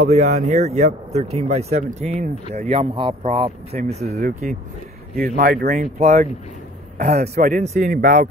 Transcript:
Probably on here, yep, 13 by 17, the Yamaha prop, same as Suzuki. Use my drain plug. So I didn't see any bow